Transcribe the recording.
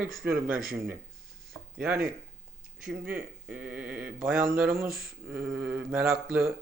İstiyorum ben şimdi. Yani şimdi bayanlarımız meraklı.